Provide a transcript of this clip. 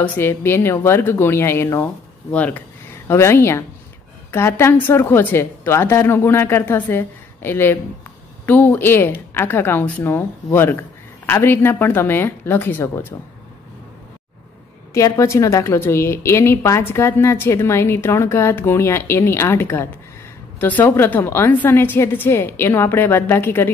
આવશે બેનો વર્ગ ગુણ્યા એનો વર્ગ. હવે અહીંયા ઘાતાંક સરખો છે તો આધારનો ગુણાકાર થશે, એટલે 2a આખા કૌંસનો વર્ગ. આવી રીતના પણ તમે લખી શકો છો. ત્યાર પછીનો દાખલો જોઈએ. એની 5 ઘાતના છેદમાં એની 3 ઘાત ગુણ્યા એની 8 ઘાત. તો સૌપ્રથમ અંશ અને છેદ છે એનો આપણે બાદબાકી કરી.